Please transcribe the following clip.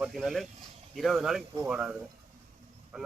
பார்த்தீங்கன்னாலே 20 நாளைக்கு பூ வாடாதுங்க. அந்த